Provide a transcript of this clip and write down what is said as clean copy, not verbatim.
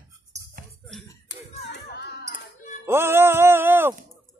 Oh.